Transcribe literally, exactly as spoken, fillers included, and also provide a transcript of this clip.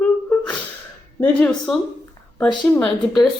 Ne diyorsun? Başlayayım mı? Diplere.